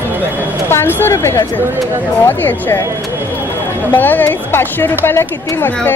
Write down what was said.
500 रुपये का सिर्फ. बहुत ही अच्छा है. बघा गाईस, 500 रुपयाला किती मस्त आहे.